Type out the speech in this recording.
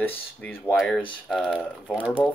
these wires vulnerable.